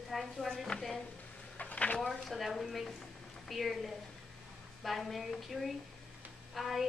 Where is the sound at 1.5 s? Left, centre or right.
Left.